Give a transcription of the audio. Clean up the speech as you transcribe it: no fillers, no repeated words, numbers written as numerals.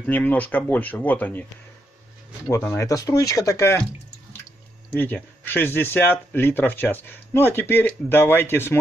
Немножко больше. Вот они. Вот она, эта струечка такая. Видите, 60 литров в час. Ну а теперь давайте смотрим.